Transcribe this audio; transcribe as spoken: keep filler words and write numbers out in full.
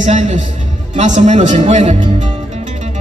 Años, más o menos en Buena.